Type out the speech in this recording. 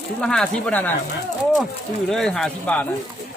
ถุงละ50บาทนะโอ้ซื้อเลย50 บาทนะ